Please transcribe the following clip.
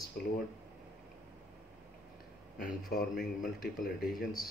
Fluid and forming multiple adhesions.